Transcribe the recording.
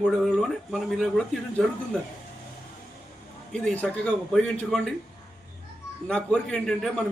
గూడెంలోనే మన మిర్యాలగూడ తీయడం జరుగుతుందండి. ఇది చక్కగా ఉపయోగించుకోండి. నా కోరిక ఏంటంటే మన